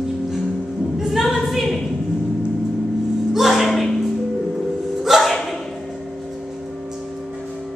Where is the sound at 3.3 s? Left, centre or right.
Centre.